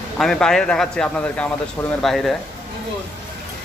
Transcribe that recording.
আমি বাইরে দেখাচ্ছি আপনাদেরকে, আমাদের শোরুমের বাইরে।